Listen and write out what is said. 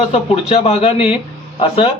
असं पुढच्या भागाने असं.